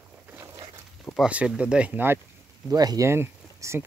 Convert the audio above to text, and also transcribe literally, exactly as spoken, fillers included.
O parceiro da dez Naipe, do R N cinco.